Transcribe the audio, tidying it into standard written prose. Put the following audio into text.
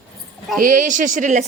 ये यशस्वीला.